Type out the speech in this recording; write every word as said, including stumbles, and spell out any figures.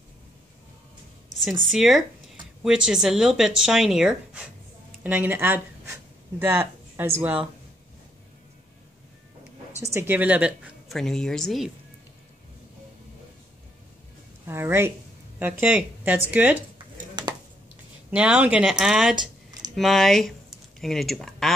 Sincere, which is a little bit shinier, and I'm gonna add that as well, just to give it a little bit for New Year's Eve. All right, okay, that's good. Now I'm gonna add my, I'm gonna do my